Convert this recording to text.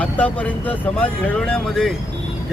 आतापर्यंत समाज घडवण्यामध्ये.